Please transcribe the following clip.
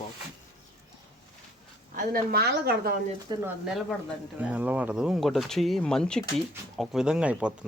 అది నేను మాల కడదామని చెప్తే నువ్వు అది నిలబడదంటే. నిలబడదు. ఇంకోటి వచ్చి మంచుకి ఒక విధంగా అయిపోతుంది.